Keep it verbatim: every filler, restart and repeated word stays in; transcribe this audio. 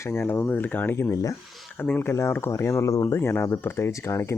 പക്ഷേ ഞാനതൊന്നും ഇതിൽ കാണിക്കുന്നില്ല. അത് നിങ്ങൾക്ക് എല്ലാവർക്കും അറിയാമെന്നുള്ളത് കൊണ്ട് ഞാനത് പ്രത്യേകിച്ച് കാണിക്കുന്നില്ല.